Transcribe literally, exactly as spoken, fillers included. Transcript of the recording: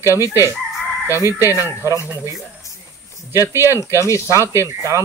ᱠᱟᱹᱢᱤᱛᱮ ᱠᱟᱹᱢᱤᱛᱮ ᱱᱟᱝ ᱫᱷᱚᱨᱚᱢ ᱦᱚᱸ ᱦᱩᱭᱩᱜᱼᱟ᱾ ᱡᱟᱹᱛᱤᱭᱟᱱ ᱠᱟᱹᱢᱤ ᱥᱟᱶᱛᱮᱢ ᱛᱟᱲᱟᱢ।